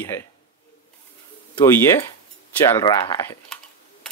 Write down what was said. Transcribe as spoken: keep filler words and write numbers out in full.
है, तो ये चल रहा है।